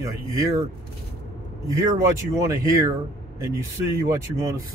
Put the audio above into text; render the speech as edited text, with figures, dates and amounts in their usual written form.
You hear what you want to hear, and you see what you want to